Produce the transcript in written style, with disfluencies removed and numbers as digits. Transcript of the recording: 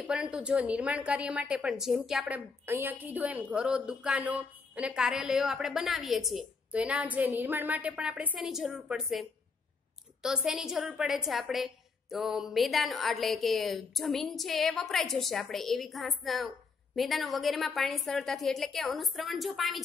પરંતુ જો નિર્માણ કાર્ય માટે પણ, જેમ કે આપણે અહીંયા કીધું એમ, ઘરો, દુકાનો અને કાર્યાલયો આપણે બનાવીએ છીએ, તો એના જે નિર્માણ માટે પણ આપણે શેની જરૂર પડશે? તો શેની જરૂર પડે છે આપણે? તો મેદાન એટલે કે જમીન છે એ વપરાઈ જશે આપણે એવી ઘાસના મેદાનો વગેરેમાં પાણી સરળતાથી, એટલે કે અનુસ્રવણ જો પામી.